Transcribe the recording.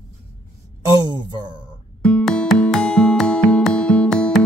Over.